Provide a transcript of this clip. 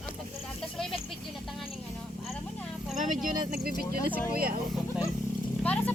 Ang paglalaag. Tapos may mag-video na tanganing ano. Para mo na. Medyo na, nagbibideo na si Kuya. Oh. Para sa